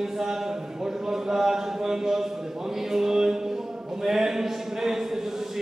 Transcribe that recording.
Боже, благодатию Твоею, Господи, помилуй. О милости, присно.